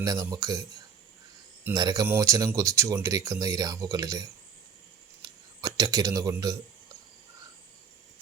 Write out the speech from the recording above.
നമുക്ക് നരകമോചനം കൊതിച്ചു കൊണ്ടിരിക്കുന്ന ഈ രാവുകളിൽ ഒറ്റക്കിരുന്നു കൊണ്ട്.